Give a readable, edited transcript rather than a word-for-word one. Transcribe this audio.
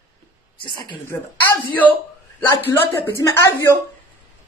C'est ça qui est le vrai. Avio, la culotte est petite, mais Avio.